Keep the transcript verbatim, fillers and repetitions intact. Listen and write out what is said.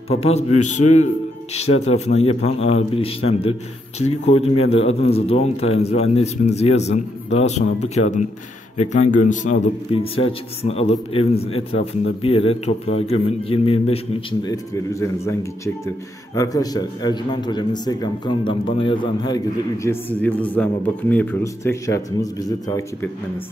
Papaz büyüsü kişiler tarafından yapılan ağır bir işlemdir. Çizgi koyduğum yerlere adınızı, doğum tarihinizi ve anne isminizi yazın. Daha sonra bu kağıdın ekran görüntüsünü alıp bilgisayar çıktısını alıp evinizin etrafında bir yere toprağa gömün. yirmi yirmi beş gün içinde etkileri üzerinizden gidecektir. Arkadaşlar, Ercüment Hocam Instagram kanalından bana yazan herkese ücretsiz yıldızname bakımı yapıyoruz. Tek şartımız bizi takip etmeniz.